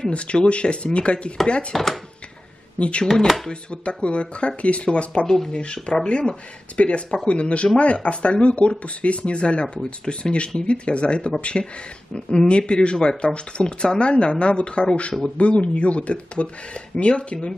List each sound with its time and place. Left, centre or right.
0.1 s speech: left
1.7 s speech: centre
2.8 s speech: left
11.6 s speech: centre
12.3 s speech: left